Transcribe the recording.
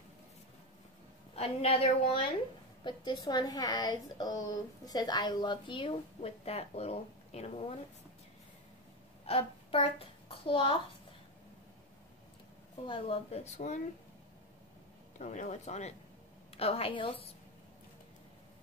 Another one, but this one has, oh, it says I love you with that little animal on it. A birth cloth. Oh, I love this one. Don't even know what's on it. Oh, high heels.